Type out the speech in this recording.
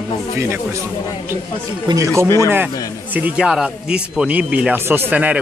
Buon fine a questo ponte. Quindi il comune si dichiara disponibile a sostenere.